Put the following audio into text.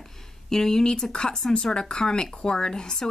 You know, you need to cut some sort of karmic cord. So